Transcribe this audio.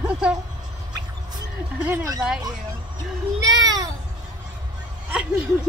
I'm gonna bite you. No.